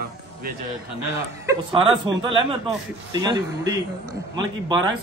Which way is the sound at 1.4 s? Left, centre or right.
Centre.